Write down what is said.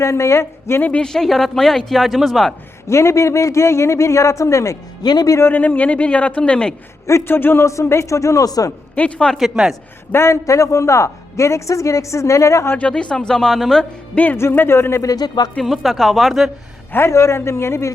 Öğrenmeye, yeni bir şey yaratmaya ihtiyacımız var. Yeni bir bilgiye yeni bir yaratım demek. Yeni bir öğrenim, yeni bir yaratım demek. 3 çocuğun olsun, 5 çocuğun olsun. Hiç fark etmez. Ben telefonda gereksiz gereksiz nelere harcadıysam zamanımı bir cümle de öğrenebilecek vaktim mutlaka vardır. Her öğrendiğim yeni bilgi